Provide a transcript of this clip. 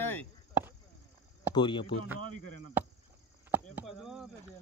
پوریاں پوریاں۔